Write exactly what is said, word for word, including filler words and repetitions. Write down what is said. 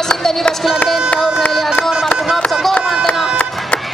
Sitten Jyväskylän Kenttäurheilijat Noormarkun Nopsa kolmantena.